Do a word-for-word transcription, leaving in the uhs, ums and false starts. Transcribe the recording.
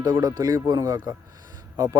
కూడా తొలగిపోను గాక. ఆ.